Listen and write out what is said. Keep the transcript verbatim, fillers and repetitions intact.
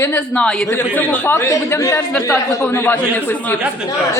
Ви не знаєте. По цьому факту будемо теж звертатися до повноважених осіб. Як не треба?